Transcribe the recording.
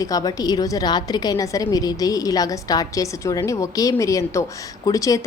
కాబట్టి ఈరోజు రాత్రికైనా సరే మీరు ఇది ఇలాగ స్టార్ట్ చేసి చూడండి. ఒకే మిరియంతో కుడి చేతి.